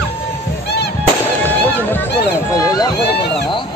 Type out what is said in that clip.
பூஜை முடிச்சு சொல்லுங்க. போய் ஏன் பூஜை பண்ணுறாங்க?